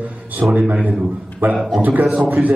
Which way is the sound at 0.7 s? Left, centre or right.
Right.